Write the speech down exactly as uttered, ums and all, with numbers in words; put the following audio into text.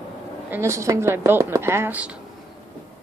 And this is things I built in the past.